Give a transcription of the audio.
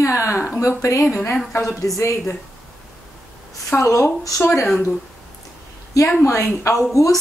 O meu prêmio, né, no caso a Briseida, falou chorando. E a mãe, Augusta.